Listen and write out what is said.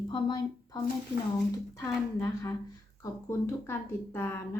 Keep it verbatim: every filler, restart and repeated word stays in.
พ่อแม่พ่อแม่พี่น้องทุกท่านนะคะ ขอบคุณทุกการติดตามนะ